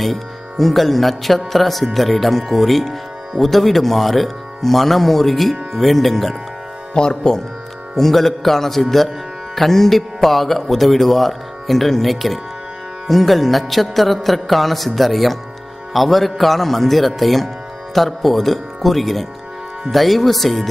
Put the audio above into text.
உங்கள் நட்சத்திர சித்தரிடம் கூறி உதவிடுமாறு மனமுருகி வேண்டுங்கள். பார்ப்போம், உங்களுக்கான சித்தர் கண்டிப்பாக உதவிடுவார் என்று நினைக்கிறேன். உங்கள் நட்சத்திரத்திற்கான சித்தரையும் அவருக்கான மந்திரத்தையும் தற்போது கூறுகிறேன். தயவு செய்து.